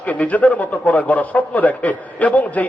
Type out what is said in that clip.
নিজেদের মতো করে গড়ার স্বপ্ন দেখে এবং যেই।